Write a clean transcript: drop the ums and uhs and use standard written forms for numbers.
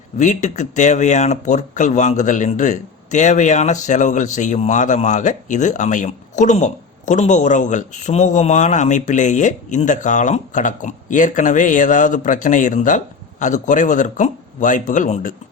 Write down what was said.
வீட்டுக்கு தேவையான பொருட்கள் வாங்குதல் என்று தேவையான செலவுகள் செய்யும் மாதமாக இது அமையும். குடும்ப உறவுகள் சுமூகமான அமைப்பிலேயே இந்த காலம் கடக்கும். ஏற்கனவே ஏதாவது பிரச்சனை இருந்தால் அது குறைவதற்கும் வாய்ப்புகள் உண்டு.